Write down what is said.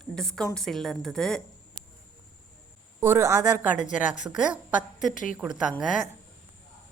Discount சேலில் இருந்தது. ஒரு Aadhaar card ஜெராக்ஸுக்கு 10 tree கொடுத்தாங்க.